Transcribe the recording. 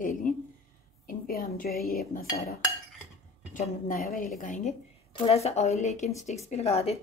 ले लिए, इन पे हम जो है ये अपना सारा जो हमने बनाया हुआ है ये लगाएंगे। थोड़ा सा ऑयल लेके इन स्टिक्स पे लगा देते।